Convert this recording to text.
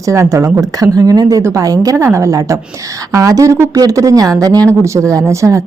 തണുത്തോളം കൊടുക്കാം. അങ്ങനെ എന്ത് ചെയ്തു, ഭയങ്കര തണവല്ല കേട്ടോ. ആദ്യം ഒരു കുപ്പി എടുത്തിട്ട് ഞാൻ തന്നെയാണ് കുടിച്ചത്. കാരണം വെച്ചാൽ